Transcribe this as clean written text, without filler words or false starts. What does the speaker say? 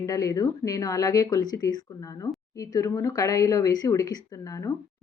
పిండలేదు, నేను అలాగే కొలిచి తీసుకున్నాను. ఈ తురుమును కడాయిలో వేసి ఉడికిస్తున్నాను.